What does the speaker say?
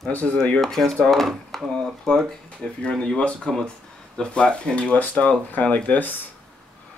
This is a European style plug. If you're in the US, it'll come with the flat pin US style, kind of like this.